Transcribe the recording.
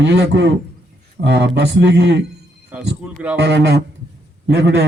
పిల్లలకు బస్సు దిగి స్కూల్కి రావాలన్నా లేకుంటే.